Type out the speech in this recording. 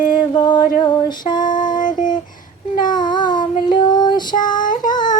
বরষারে নামলো সারা।